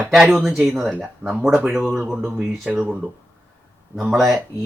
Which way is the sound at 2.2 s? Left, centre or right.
Centre.